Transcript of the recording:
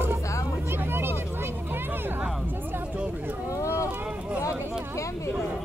Go over here. Oh, yeah, I guess you can be there.